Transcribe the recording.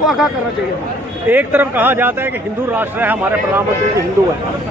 आगाह करना चाहिए था। एक तरफ कहा जाता है कि हिंदू राष्ट्र है, हमारे प्रधानमंत्री जी हिंदू है।